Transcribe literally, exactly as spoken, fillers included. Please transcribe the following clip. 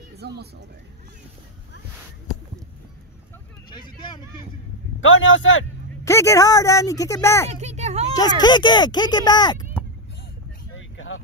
It's almost over. Chase it down, Mackenzie. Go, Nelson! Kick it hard, Andy. Kick it back. Kick it hard. Just kick it. Kick it back. There you go.